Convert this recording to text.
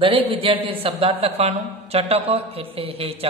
દરેક વિદ્યાર્થીએ શબ્દાર્થ લખવાનું. ચટકો એટલે હે.